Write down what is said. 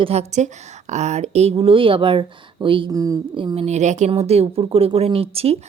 থাকছে। আর এইগুলোই আবার ওই মানে র্যাকের মধ্যে উপর করে করে নিচ্ছি।